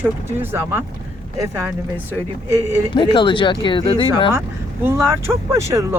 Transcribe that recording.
Çöktüğü zaman, efendime söyleyeyim, Ne kalacak geride, değil mi? Zaman bunlar çok başarılı.